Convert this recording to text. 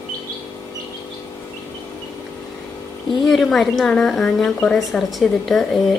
ഈ ഒരു മരുന്നാണ് ഞാൻ കുറേ സെർച്ച് ചെയ്തിട്ട്.